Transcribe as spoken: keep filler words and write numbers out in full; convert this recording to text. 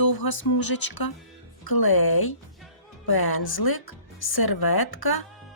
Довга смужечка, клей, пензлик, серветка.